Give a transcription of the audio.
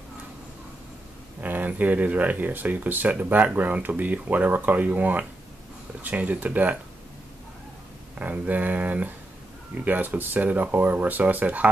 And here it is right here. So you could set the background to be whatever color you want. So change it to that. And then you guys could set it up however. So I said